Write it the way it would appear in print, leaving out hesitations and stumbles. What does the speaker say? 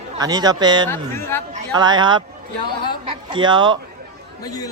อันนี้จะเป็น อะไรครับ เกี๊ยว มายืน